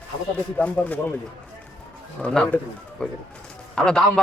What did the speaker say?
খাবারটা বেশি দাম বাড়বো গরম হইলে। না, আমরা দাম।